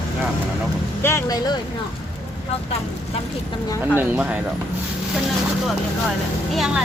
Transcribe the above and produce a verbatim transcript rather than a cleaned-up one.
งามขนาดเนาะ แกงเลยเลยพี่น้อง เฮาตำตำพริกตำหยัง อันหนึ่งมาให้ดอก คนหนึ่งคนลวกเรียบร้อยแล้วนี่ยังล่ะ